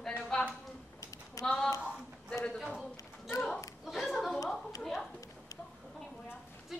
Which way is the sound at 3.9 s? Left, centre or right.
Centre.